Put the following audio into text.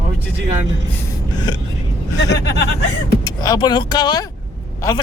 Chichi गांड. आपण हुक्का होय. आता.